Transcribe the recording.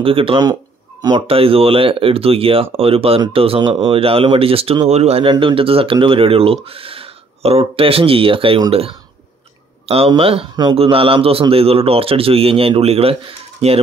നമുക്ക് കിട്ടണ മുട്ട ഇതുപോലെ എടുത്തു വയ്ക്കുക. ഒരു 18 ദിവസം രാവിലെ വട്ടി ജസ്റ്റ് ഒന്ന് ഒരു 2 മിനിറ്റത്തെ സെക്കൻഡ് പരിപാടിയുള്ളൂ. റൊട്ടേഷൻ ചെയ്യുക കൈ കൊണ്ട്. ആകുമ്പോൾ നമുക്ക് നാലാമത്തെ ദിവസം ഇതുപോലെ ടോർച്ച് അടിച്ച് നോക്കി കഴിഞ്ഞാൽ അതിന്റെ ഉള്ളിൽ കൂടെ.